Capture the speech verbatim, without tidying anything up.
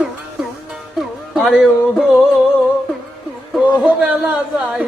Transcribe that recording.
আরে ওহো ওহো বেলা যায়।